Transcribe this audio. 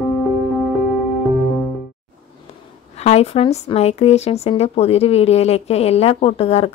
Hi friends, my ക്രിയേഷൻസിന്റെ പുതിയൊരു വീഡിയോയിലേക്ക് എല്ലാ കൂട്ടുകാർക്കും.